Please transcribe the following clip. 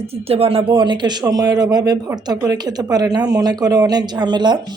বানাবো। অনেকে সময়ের অভাবে ভর্তা করে খেতে পারে না, মনে করে অনেক ঝামেলা।